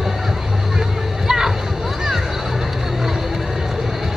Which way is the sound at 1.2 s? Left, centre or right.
Centre.